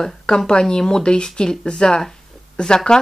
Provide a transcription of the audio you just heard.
Компании «Мода и стиль» за заказ.